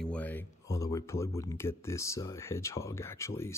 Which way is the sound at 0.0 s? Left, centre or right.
Centre.